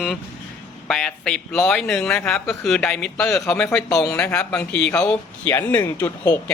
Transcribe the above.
80 100นะครับ ก็คือ diameter เขาไม่ค่อยตรงนะครับ บางทีเขาเขียน 1.6